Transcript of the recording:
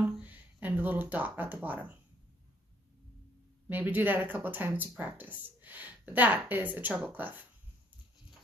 and a little dot at the bottom. Maybe do that a couple times to practice. But that is a treble clef.